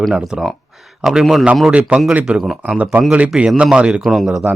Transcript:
நடத்துகிறோம். அப்படிங்கும்போது நம்மளுடைய பங்களிப்பு இருக்கணும். அந்த பங்களிப்பு எந்த மாதிரி இருக்கணுங்கிறது தான்.